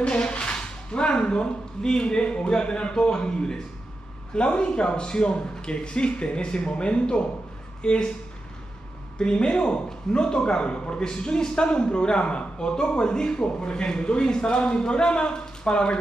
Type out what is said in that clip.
Tener random, libre, o voy a tener todos libres. La única opción que existe en ese momento es, primero, no tocarlo, porque si yo instalo un programa o toco el disco, por ejemplo, yo voy a instalar mi programa para